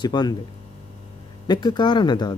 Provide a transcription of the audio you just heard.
ಪಂದ್. ನೆಕ್ಕ್ ಕಾರಣ ದಾದ?